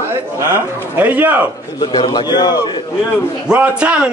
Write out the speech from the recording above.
Huh? Hey, yo. Look at him like yo. Raw talent.